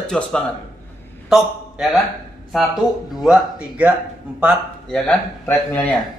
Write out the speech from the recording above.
Jos banget. Top, ya kan? 1, 2, 3, 4, ya kan? Treadmillnya.